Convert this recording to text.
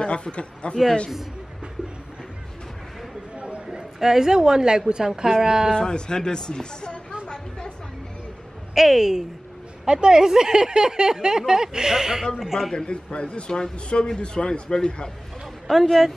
African Yes. Is there one like with Ankara? This one is 100 cedis. Hey, I thought it's no, every bag and its price. This one, showing this one is very hard. 100.